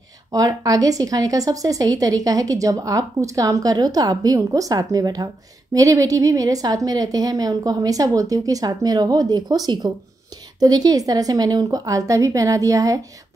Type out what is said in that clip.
और आगे सिखाने का सबसे सही तरीका है कि जब आप कुछ काम कर रहे हो तो आप भी उनको साथ में बैठाओ। मेरे बेटी भी मेरे साथ में रहते हैं, मैं उनको हमेशा बोलती हूँ कि साथ में रहो, देखो, सीखो। तो देखिए इस तरह से मैंने उनको आलता भी पहना दिया है।